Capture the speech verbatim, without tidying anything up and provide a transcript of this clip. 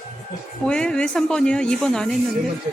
왜, 왜 삼 번이야? 이 번 안 했는데.